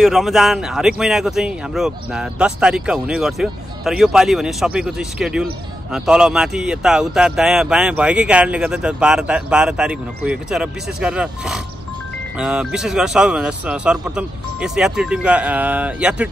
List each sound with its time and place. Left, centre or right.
0.0 s speech: centre